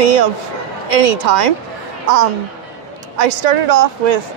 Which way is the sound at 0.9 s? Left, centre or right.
Right.